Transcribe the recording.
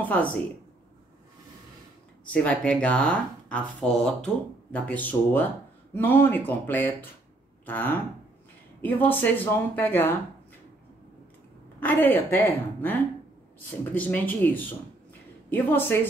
Fazer? Você vai pegar a foto da pessoa, nome completo, tá? E vocês vão pegar areia, terra, né? Simplesmente isso. E vocês